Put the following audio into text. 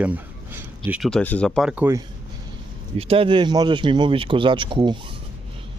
Gdzieś tutaj sobie zaparkuj. I wtedy możesz mi mówić, kozaczku.